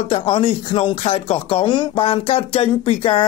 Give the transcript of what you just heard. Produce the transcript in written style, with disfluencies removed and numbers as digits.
ទាំងអស់នេះក្នុងខេត្តកោះកុងបានកើតចេញពីការ